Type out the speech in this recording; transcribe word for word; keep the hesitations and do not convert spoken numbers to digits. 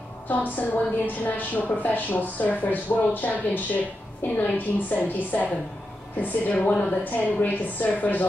Thompson won the International Professional Surfers World Championship in nineteen seventy-seven. Considered one of the ten greatest surfers.